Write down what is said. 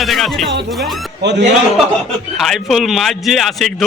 দেখাচ্ছি। আইফুল মাঝি আশিক।